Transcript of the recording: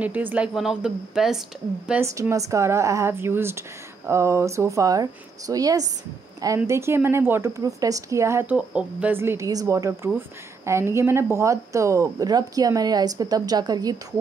It is like one of the best mascara I have used so far. So yes, and देखिए मैंने waterproof test किया है तो obviously it is waterproof. And ये मैंने बहुत रब किया मेरे आइज़ पे, तब जाकर ये।